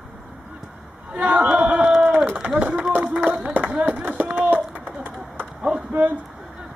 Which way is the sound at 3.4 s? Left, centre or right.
Right.